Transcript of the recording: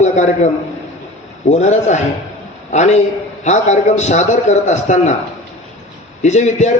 कार्यक्रम होणारच आहे आणि हा कार्यक्रम सादर करत असताना हे जे विद्यार्थी.